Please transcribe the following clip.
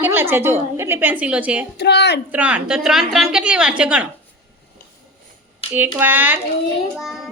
કેટલા છે? જુઓ, કેટલી પેન્સિલો છે? ત્રણ. ત્રણ. તો ત્રણ ત્રણ કેટલી વાર છે ગણો. એક વાર.